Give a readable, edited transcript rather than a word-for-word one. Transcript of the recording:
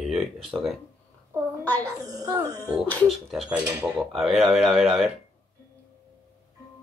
Uy, ¿esto qué? Uf, te has caído un poco. A ver, a ver, a ver, a ver.